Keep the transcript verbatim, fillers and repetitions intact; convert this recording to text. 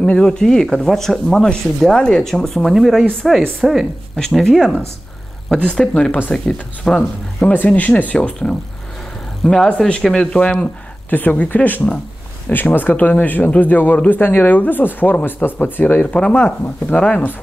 Medituoti jį, kad va čia mano širdelėje, čia su manim yra jisai, jisai, aš ne vienas. Vat jis taip nori pasakyti, suprantat, kad mes vieniši nesijaustumėm. Mes, reiškia, medituojam tiesiog į Krišną. Reiškia, mes kartuodami šventus Dievo vardus, ten yra jau visos formos, tas pats yra ir Paramatma, kaip Narayanos.